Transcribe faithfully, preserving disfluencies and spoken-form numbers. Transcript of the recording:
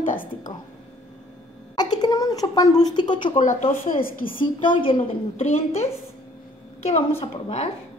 Fantástico. Aquí tenemos nuestro pan rústico chocolatoso exquisito, lleno de nutrientes, que vamos a probar.